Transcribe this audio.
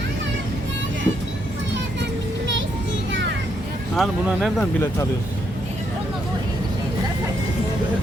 Hani buna nereden bilet alıyorsun?